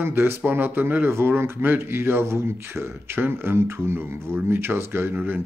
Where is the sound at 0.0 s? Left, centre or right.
Right.